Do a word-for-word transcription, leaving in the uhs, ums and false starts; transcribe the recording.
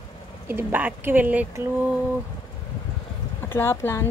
ఇది బ్యాక్కి వెళ్ళేట్లు అట్లా ప్లాన్.